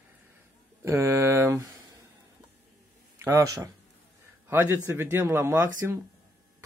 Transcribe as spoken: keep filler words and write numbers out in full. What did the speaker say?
Așa. Haideți să vedem la maxim.